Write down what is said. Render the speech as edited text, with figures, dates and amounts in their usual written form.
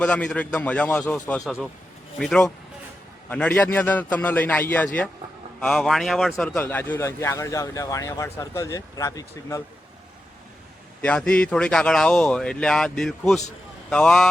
બધા મિત્રો એકદમ મજામાં હશો, સ્વસ્થ હશો. મિત્રો, નડિયાદની અંદર તમને લઈને આવી ગયા છીએ વાણિયાવાડ સર્કલ. આ જોઈ લો, અહીંથી આગળ જાઓ એટલે વાણિયાવાડ સર્કલ છે, ટ્રાફિક સિગ્નલ. ત્યાંથી થોડીક આગળ આવો એટલે આ દિલખુશ તવા.